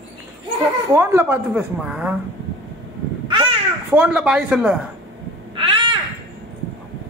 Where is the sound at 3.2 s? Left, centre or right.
Right.